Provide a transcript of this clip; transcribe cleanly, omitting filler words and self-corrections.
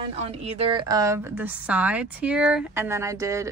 And on either of the sides here, and then I did